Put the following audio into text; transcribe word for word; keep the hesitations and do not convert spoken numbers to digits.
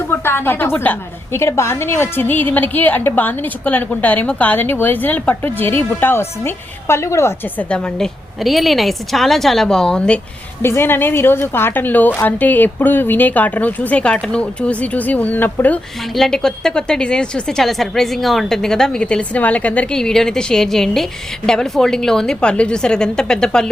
బుట్ట అనేది పట్టు బుట్ట. వస్తుంది మేడం. ఇక్కడ బాందిని వచ్చింది. ఇది మనకి అంటే బాందిని చుక్కలు అనుకుంటారేమో, కాదండి, ఒరిజినల్ పట్టు జెరీ బుట్ట వస్తుంది. పళ్ళు కూడా వాచ్ చేసేద్దామండి. రియల్లీ నైస్, చాలా చాలా బాగుంది డిజైన్ అనేది. ఈరోజు కాటన్లో అంటే ఎప్పుడు వినే కాటను, చూసే కాటను చూసి చూసి ఉన్నప్పుడు ఇలాంటి కొత్త కొత్త డిజైన్స్ చూస్తే చాలా సర్ప్రైజింగ్గా ఉంటుంది కదా. మీకు తెలిసిన వాళ్ళకందరికీ ఈ వీడియోని అయితే షేర్ చేయండి. డబల్ ఫోల్డింగ్లో ఉంది. పళ్ళు చూసారు కదా, ఎంత పెద్ద పళ్ళు.